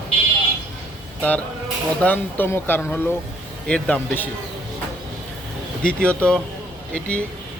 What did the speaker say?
তার প্রধানতম কারণ হলো এর দাম বেশি। দ্বিতীয়ত, এটি